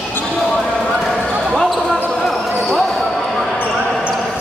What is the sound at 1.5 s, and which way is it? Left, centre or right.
Basketball bounce, centre.